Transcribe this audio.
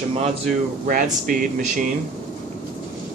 Shimadzu Radspeed machine.